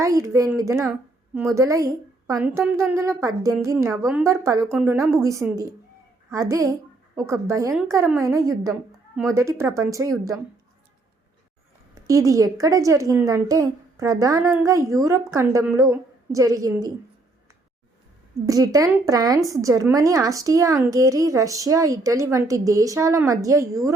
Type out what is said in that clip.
28న మొదలై 1918 నవంబర్ 11న ముగిసింది. అదే ఒక భయంకరమైన యుద్ధం, మొదటి ప్రపంచ యుద్ధం. ఇది ఎక్కడ జరిగిందంటే ప్రధానంగా యూరప్ ఖండంలో జరిగింది. Britain, France, Germany, Austria Hungary, Russia, Italy వంటి దేశాల మధ్య.